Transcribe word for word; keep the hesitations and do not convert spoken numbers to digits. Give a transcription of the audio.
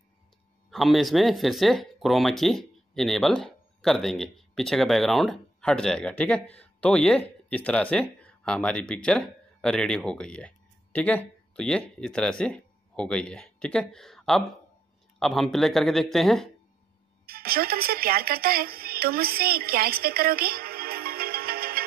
हम इसमें फिर से क्रोमा की इनेबल कर देंगे, पीछे का बैकग्राउंड हट जाएगा, ठीक है। तो ये इस तरह से हमारी पिक्चर रेडी हो गई है, ठीक है। तो ये इस तरह से हो गई है, ठीक है। अब अब हम प्ले करके देखते हैं। जो तुमसे प्यार करता है तुम उससे क्या एक्सपेक्ट करोगे?